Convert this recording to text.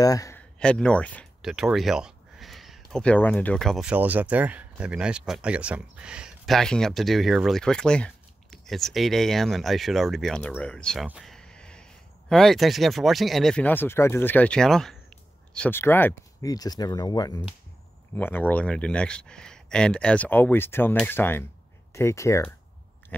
Head north to Torrey Hill. Hopefully I'll run into a couple fellows up there. That'd be nice, but I got some packing up to do here really quickly. It's 8 a.m. and I should already be on the road. So, all right, thanks again for watching. And if you're not subscribed to this guy's channel, subscribe. You just never know what in the world I'm going to do next. And as always, till next time, take care.